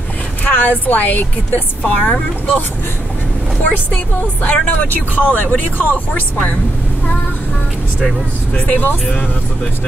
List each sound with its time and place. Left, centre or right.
0.4 s speech: left
2.0 s speech: left
4.5 s speech: left
8.5 s speech: left